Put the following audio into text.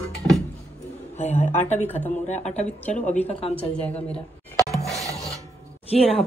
हाय हाय, आटा भी ख़त्म हो रहा है, आटा भी, चलो अभी का काम चल जाएगा मेरा। ये रहा।